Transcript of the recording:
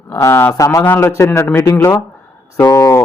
సమాధానాలు వచ్చాయి నిన్నటి మీటింగ్లో. సో.